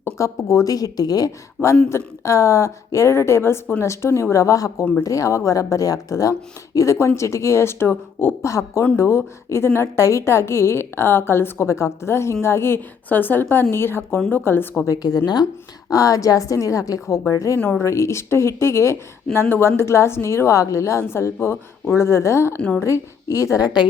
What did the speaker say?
Cup ಗೋಧಿ ಹಿಟ್ಟಿಗೆ ಒಂದು 2 ಟೇಬಲ್ ಸ್ಪೂನಷ್ಟು ನೀವು ರವೆ ಹಾಕ್ಕೊಂಬಿಡ್ರಿ, ಅವಾಗ ಬರೋಬ್ಬರಿ ಆಗ್ತದೆ. ಇದಕ್ಕೊಂದು ಚಿಟಿಕೆಯಷ್ಟು ಉಪ್ಪು ಹಾಕ್ಕೊಂಡು ಇದನ್ನು ಟೈಟಾಗಿ ಕಲಸ್ಕೋಬೇಕಾಗ್ತದೆ. ಹೀಗಾಗಿ ಸ್ವಲ್ಪ ಸ್ವಲ್ಪ ನೀರು ಹಾಕ್ಕೊಂಡು ಕಲಸ್ಕೋಬೇಕು ಇದನ್ನು. ಜಾಸ್ತಿ ನೀರು ಹಾಕ್ಲಿಕ್ಕೆ ಹೋಗಬೇಡ್ರಿ. ನೋಡಿರಿ, ಇಷ್ಟು ಹಿಟ್ಟಿಗೆ ನಂದು ಒಂದು ಗ್ಲಾಸ್ ನೀರು ಆಗಲಿಲ್ಲ, ಒಂದು ಸ್ವಲ್ಪ ಉಳ್ದದ ನೋಡಿರಿ. ಈ ಥರ ಟೈಟ್.